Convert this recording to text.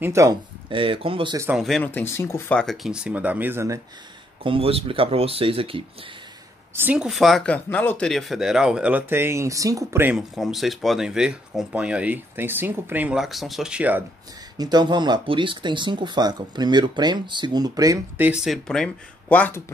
Então, como vocês estão vendo, tem 5 facas aqui em cima da mesa, né? Como vou explicar pra vocês aqui. 5 facas na Loteria Federal, ela tem 5 prêmios, como vocês podem ver, acompanha aí. Tem 5 prêmios lá que são sorteados. Então vamos lá, por isso que tem 5 facas. Primeiro prêmio, segundo prêmio, terceiro prêmio, quarto